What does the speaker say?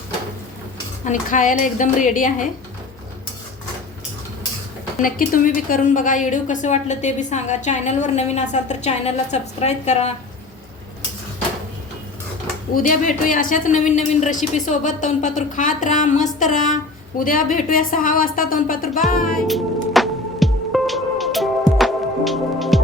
आणि खायला एकदम रेडी आहे. नक्की तुम्ही बी करून बघा. व्हिडिओ कसं वाटलं ते बी सांगा. चॅनलवर नवीन असाल तर चॅनलला सबस्क्राईब करा. उद्या भेटूया अशाच नवीन नवीन रेसिपीसोबत. तोंडपात्र खात राहा, मस्त राहा. उद्या भेटूया 6 वाजता. तोंडपात्र बाय.